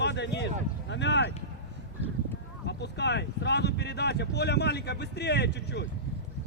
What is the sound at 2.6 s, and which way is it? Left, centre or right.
Speech, left.